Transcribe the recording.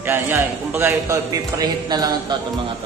Yan, yan. Kumbaga ito, pipreheat na lang ito mga to.